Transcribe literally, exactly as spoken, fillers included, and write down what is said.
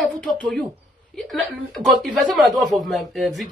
Even talk to you. Because if I say my door for my uh, video.